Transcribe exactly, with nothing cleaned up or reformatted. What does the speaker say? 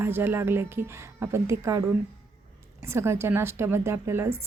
भाज्या लागल्या की आपण ते काढून सकाळच्या नाश्त्यामध्ये आपल्याला.